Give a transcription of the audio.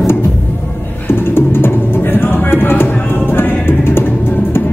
En over.